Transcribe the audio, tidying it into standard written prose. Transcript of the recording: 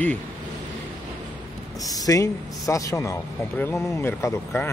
Sensacional. Comprei lá no Mercado Car.